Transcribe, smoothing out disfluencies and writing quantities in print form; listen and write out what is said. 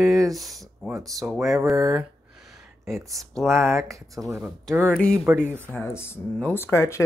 Whatsoever. It's black. It's a little dirty, but it has no scratches.